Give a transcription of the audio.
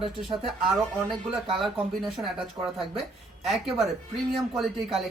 সাথে আরো অনেকগুলো colour combination attach করা থাকবে, একেবারে প্রিমিয়াম কোয়ালিটির।